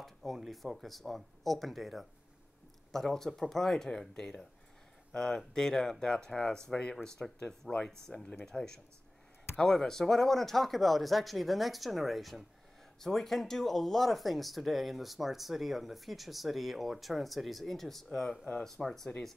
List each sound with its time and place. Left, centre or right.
0.0 s speech: centre
18.4 s speech: centre
18.7 s speech: centre